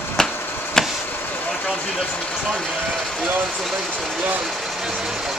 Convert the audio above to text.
Maar kan zien det ze mit de slang, Ja, det is wel lekker zo. Ja.